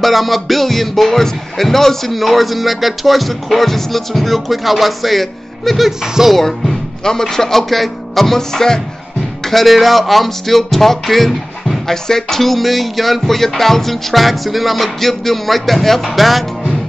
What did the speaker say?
But I'm a billion boys and noise and noise and I got toys to chords. Just listen real quick how I say it. Nigga, sore. I'ma try. Okay, I'ma set. Cut it out. I'm still talking. I said 2 million for your 1,000 tracks, and then I'ma give them right the F back.